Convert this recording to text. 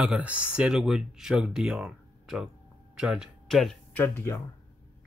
I gotta settle with Jugdion. Juddion.